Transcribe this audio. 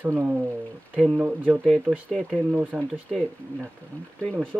その天皇、女帝として天皇さんとしてなったの。というのも聖